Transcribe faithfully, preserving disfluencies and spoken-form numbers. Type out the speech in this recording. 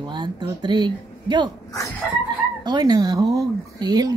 One, two, three, go! Oy, nangahog. Fail.